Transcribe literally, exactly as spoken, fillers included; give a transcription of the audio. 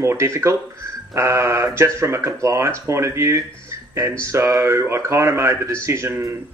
More difficult, uh, just from a compliance point of view. And so I kind of made the decision.